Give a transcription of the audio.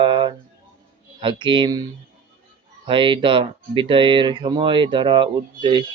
হাকিম। ফায়দা: বিদায়ের সময় দ্বারা উদ্দেশ্য।